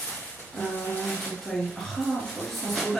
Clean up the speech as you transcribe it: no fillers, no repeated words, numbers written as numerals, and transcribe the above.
Tutaj, aha, to są.